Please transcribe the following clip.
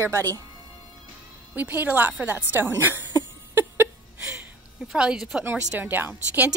Here, buddy. We paid a lot for that stone. We probably need to put more stone down. She can't.